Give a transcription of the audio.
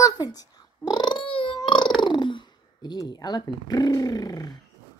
Elephant. E, elephant.